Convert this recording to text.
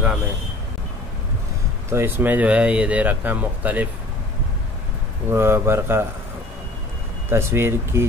में। तो इसमें जो है ये दे रखा है मुख्तलिफ बरक़ा तस्वीर की।